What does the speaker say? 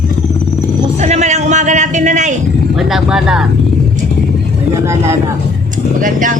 Kumusta naman ang umaga natin, Nanay? Wala, wala. Wala, wala, wala. Magandang